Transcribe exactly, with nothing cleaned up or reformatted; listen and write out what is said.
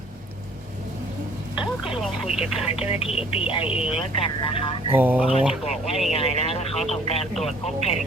เออก็ลองคุยกับทางเจ้าหน้าที่ เอฟ บี ไอ เองแล้วกันนะคะ อ๋อ ว่าเขาจะบอกว่ายังไงนะถ้าเขาทำการตรวจพบแผ่น